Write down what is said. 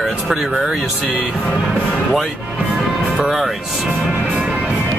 It's pretty rare you see white Ferraris.